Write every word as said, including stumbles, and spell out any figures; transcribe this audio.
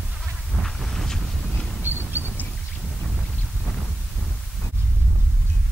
(no speech)